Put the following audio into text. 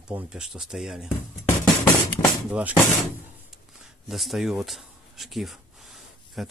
Помпе, что стояли. Два шкива. Достаю вот шкив.